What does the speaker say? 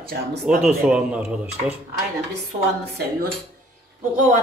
O da soğanlı arkadaşlar. Aynen, biz soğanlı seviyoruz. Bu kova.